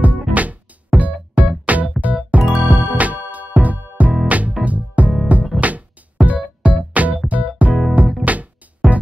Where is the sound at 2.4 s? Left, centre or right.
Centre.